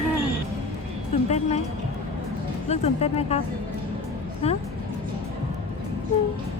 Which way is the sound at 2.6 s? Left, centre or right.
Centre.